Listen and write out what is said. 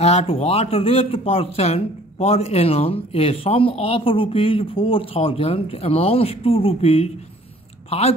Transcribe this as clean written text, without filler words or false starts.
At what rate percent per annum a sum of rupees 4,000 amounts to rupees 5.